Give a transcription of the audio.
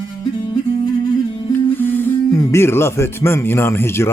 Bir laf etmem inan hicran.